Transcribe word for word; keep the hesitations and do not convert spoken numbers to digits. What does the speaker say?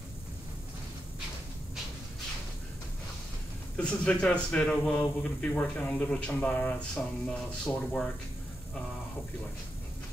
This is Victor Acevedo. Well, we're going to be working on Little Chambara, some uh, sword work. Uh, hope you like it.